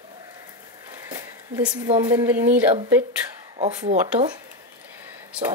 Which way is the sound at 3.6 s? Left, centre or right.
Right.